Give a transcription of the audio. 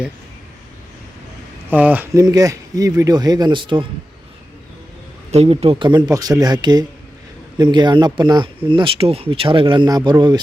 ನಿಮಗೆ ಈ ವಿಡಿಯೋ ಹೇಗೆ ಅನ್ನಿಸ್ತು ದಯವಿಟ್ಟು ಕಮೆಂಟ್ ಬಾಕ್ಸಲ್ಲಿ ಹಾಕಿ. ನಿಮಗೆ ಅಣ್ಣಪ್ಪನ ಇನ್ನಷ್ಟು ವಿಚಾರಗಳನ್ನು ಬರುವ.